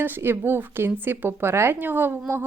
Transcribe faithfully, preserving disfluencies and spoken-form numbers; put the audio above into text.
Він ж і був в кінці попереднього мого.